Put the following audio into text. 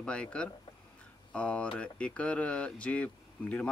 बा एकर और एकर जे निर्माण।